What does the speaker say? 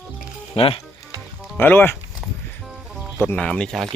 นะ มาลูกมา ต้นน้ำนี่ช้างกิน